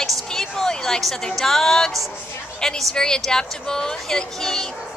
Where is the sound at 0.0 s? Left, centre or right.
Centre.